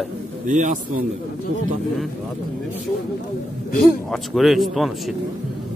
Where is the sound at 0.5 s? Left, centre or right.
Right.